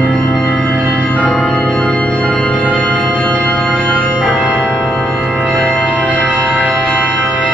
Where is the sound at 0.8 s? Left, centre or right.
Centre.